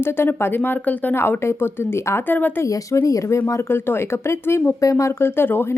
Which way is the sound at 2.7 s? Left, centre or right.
Left.